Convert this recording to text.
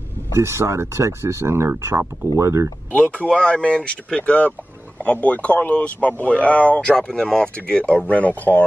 This side of Texas and their tropical weather. Look who I managed to pick up. My boy Carlos, my boy Al. Dropping them off to get a rental car.